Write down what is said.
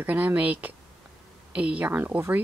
You're going to make a yarn over.